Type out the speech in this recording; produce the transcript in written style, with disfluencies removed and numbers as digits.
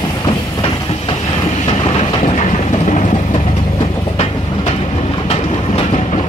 (no speech)